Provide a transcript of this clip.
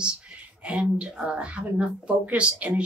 And have enough focus, energy.